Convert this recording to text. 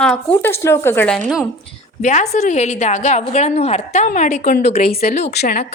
ಆ ಕೂಟ ಶ್ಲೋಕಗಳನ್ನು ವ್ಯಾಸರು ಹೇಳಿದಾಗ ಅವುಗಳನ್ನು ಅರ್ಥ ಮಾಡಿಕೊಂಡು ಗ್ರಹಿಸಲು ಕ್ಷಣ.